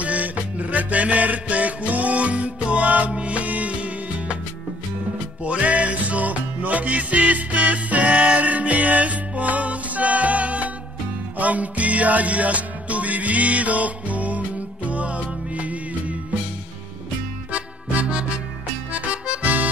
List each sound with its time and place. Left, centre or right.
0.0 s music: right
5.4 s music: right
17.5 s music: right
18.9 s accordion: right